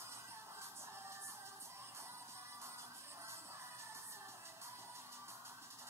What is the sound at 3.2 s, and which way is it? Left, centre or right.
Music, right.